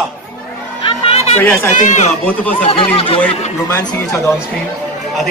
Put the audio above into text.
So yes, I think both of us have really enjoyed romancing each other on screen. I think.